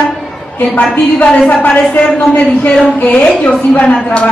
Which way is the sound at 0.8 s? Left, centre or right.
Left.